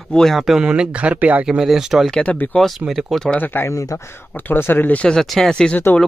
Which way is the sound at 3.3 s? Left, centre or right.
Left.